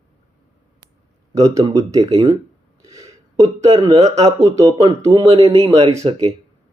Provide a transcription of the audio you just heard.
ગૌતમ બુદ્ધે કહ્યું, ઉત્તર ન આપું તો પણ તું મને નહીં મારી શકે.